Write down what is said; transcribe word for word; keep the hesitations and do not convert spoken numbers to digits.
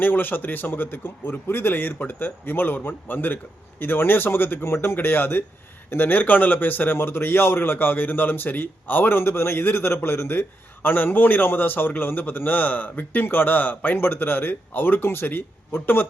வன்னியகுல சத்திரிய சமூகத்துக்கும் ஒரு புரிதலை ஏற்படுத்த விமல்வர்மன் வந்திருக்கு. இது வன்னியர் சமூகத்துக்கு மட்டும் கிடையாது. இந்த நேர்காணல பேசுற மருத்துவர் ஐயா அவர்களுக்காக இருந்தாலும் சரி, அவர் வந்து பார்த்தீங்கன்னா எதிர் தரப்புல இருந்து ஆனால் அன்புமணி ராமதாஸ் அவர்களை வந்து பார்த்தீங்கன்னா விக்டிம் கார்டா பயன்படுத்துறாரு. அவருக்கும் சரி, ஒட்டுமொத்த.